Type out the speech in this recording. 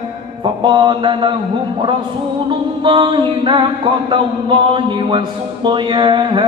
Faqala lahum Rasulullah naqatallahi wa suqyaha.